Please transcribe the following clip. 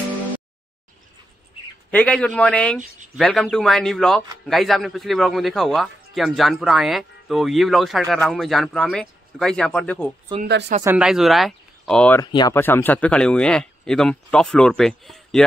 Hey guys, good morning, welcome to my new vlog. Guys, आपने पिछले vlog में देखा होगा कि हम जानपुरा आए हैं, तो ये व्लॉग स्टार्ट कर रहा हूँ मैं जानपुरा में। तो गाइस यहाँ पर देखो सुंदर सा सनराइज हो रहा है और यहाँ पर हम छत पे खड़े हुए हैं एकदम टॉप फ्लोर पे। ये।